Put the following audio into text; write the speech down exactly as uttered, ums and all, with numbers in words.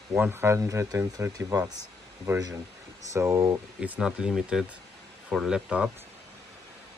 one hundred thirty watts version, so it's not limited for laptops.